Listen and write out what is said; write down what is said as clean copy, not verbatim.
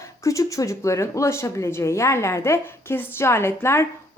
Küçük çocukların ulaşabileceği yerlerde kesici aletler.